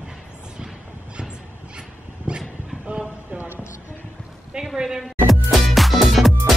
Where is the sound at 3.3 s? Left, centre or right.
Right.